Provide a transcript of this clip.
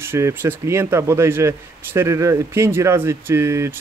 przez klienta, bodajże 4, 5 razy czy